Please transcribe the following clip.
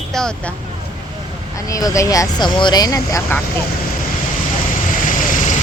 होता. आणि बघा, ह्या समोर आहे ना त्या काकी.